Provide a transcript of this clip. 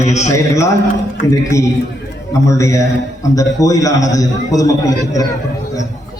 செயல்களால் இன்றைக்கு நம்மளுடைய அந்த கோயிலானது பொதுமக்களுக்கு திறக்கப்பட்டிருக்கிறது.